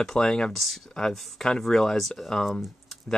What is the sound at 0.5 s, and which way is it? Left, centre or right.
Speech, centre.